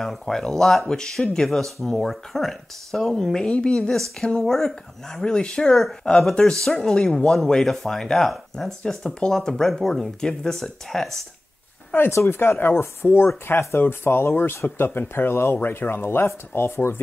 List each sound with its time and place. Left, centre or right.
0.0 s speech: centre
3.9 s speech: centre
5.2 s speech: centre
7.0 s speech: centre
12.1 s speech: left